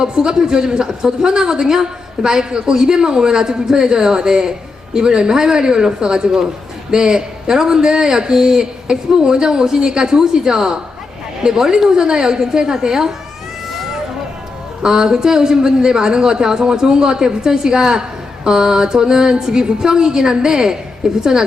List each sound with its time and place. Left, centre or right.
0.0 s a man's voice: centre
14.8 s a man's voice: centre